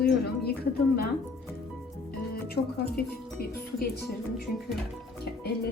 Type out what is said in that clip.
Yıkadım ben. Çok hafif bir su geçirdim çünkü.